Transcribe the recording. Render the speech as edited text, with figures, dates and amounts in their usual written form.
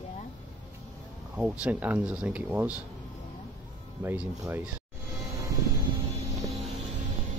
Old St Anne's, I think it was. Amazing place.